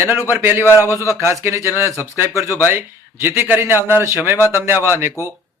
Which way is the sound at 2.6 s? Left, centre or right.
Right.